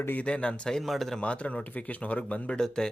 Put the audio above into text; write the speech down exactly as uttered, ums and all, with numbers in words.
ಇದೆ, ನಾನು ಸೈನ್ ಮಾಡಿದ್ರೆ ಮಾತ್ರ ನೋಟಿಫಿಕೇಶನ್ ಹೊರಗೆ ಬಂದ್ಬಿಡುತ್ತೆ.